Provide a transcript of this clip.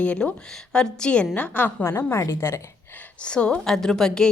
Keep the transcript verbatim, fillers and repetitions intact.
ಅರ್ಜಿಯನ್ನು ಆಹ್ವಾನ ಮಾಡಿದ್ದಾರೆ. ಸೊ ಅದ್ರ ಬಗ್ಗೆ.